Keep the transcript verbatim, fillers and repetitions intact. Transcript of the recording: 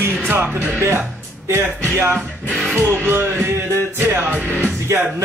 We talking about F B I, full-blooded Italians. You got